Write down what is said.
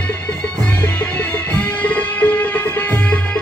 (no speech)